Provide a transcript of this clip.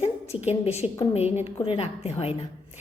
Chicken বেশিক্ষণ marinate করে রাখতে হয় না।